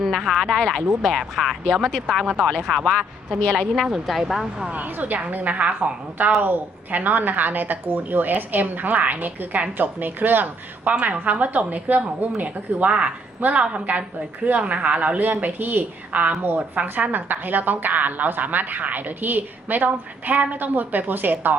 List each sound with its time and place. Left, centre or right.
0.0 s speech: centre
3.4 s a woman's voice: centre
3.8 s speech: centre
4.7 s a woman's voice: right
6.4 s a woman's voice: right